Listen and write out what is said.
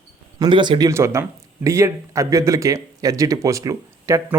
ముందుగా షెడ్యూల్ చూద్దాం. D.Ed అభ్యర్థులకే SGT పోస్టులు, టెట్.